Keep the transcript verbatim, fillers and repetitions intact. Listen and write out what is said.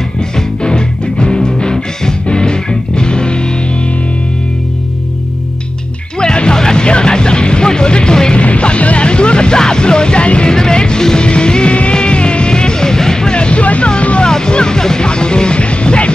When I told I kill myself, what was a dream? Popularity to the top, but on that is the mainstream. When I do I fell in love,